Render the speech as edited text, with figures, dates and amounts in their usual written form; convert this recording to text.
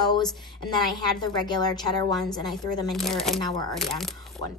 And then I had the regular cheddar ones and I threw them in here, and now we're already on one.